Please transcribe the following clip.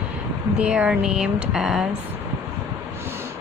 They are named as.